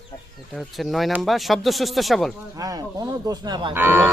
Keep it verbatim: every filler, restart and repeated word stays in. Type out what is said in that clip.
এটা হচ্ছে নয় নাম্বার। শব্দ সুস্থ সবল। হ্যাঁ, কোনো দোষ না ভাই।